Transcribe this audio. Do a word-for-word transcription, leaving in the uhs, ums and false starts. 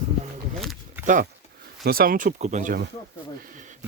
Tak. Na samym czubku będziemy.